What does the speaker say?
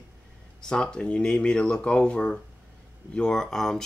something, you need me to look over your